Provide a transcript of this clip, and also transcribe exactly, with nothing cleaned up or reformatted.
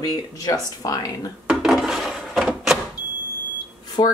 Be just fine. Four.